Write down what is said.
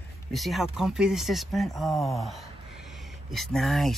You see how comfy this is, man? Oh, it's nice.